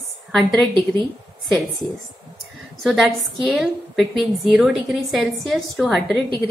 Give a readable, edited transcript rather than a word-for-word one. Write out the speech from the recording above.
100 degree Celsius. So that scale between 0 degree Celsius to 100 degree